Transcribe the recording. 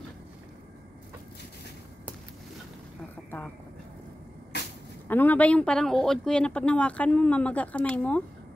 Nakakatakot. Ano nga ba yung parang uod, kuya, na pag nahawakan mo, mamaga kamay mo?